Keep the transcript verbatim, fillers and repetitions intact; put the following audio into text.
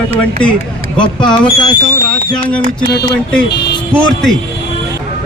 అటువంటి గొప్ప అవకాశం, రాజ్యాంగం ఇచ్చినటువంటి స్ఫూర్తి.